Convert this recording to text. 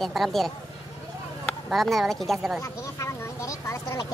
বরফ দিয়ে, বরফ না বলে কি গ্যাস দেবো।